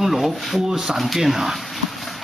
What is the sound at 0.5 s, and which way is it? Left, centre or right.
Speech, right.